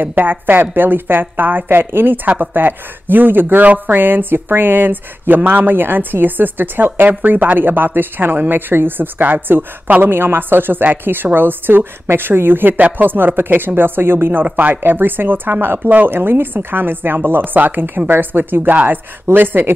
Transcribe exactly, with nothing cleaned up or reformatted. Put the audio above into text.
Back fat, belly fat, thigh fat, any type of fat. You, your girlfriends, your friends, your mama, your auntie, your sister, tell everybody about this channel and make sure you subscribe too. Follow me on my socials at Keisha Rose too. Make sure you hit that post notification bell so you'll be notified every single time I upload, and leave me some comments down below so I can converse with you guys. Listen, if